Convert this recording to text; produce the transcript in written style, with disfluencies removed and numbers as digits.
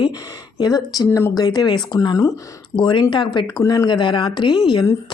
ఏదో చిన్న ముగ్గు అయితే వేసుకున్నాను. గోరింటాకు పెట్టుకున్నాను కదా రాత్రి, ఎంత.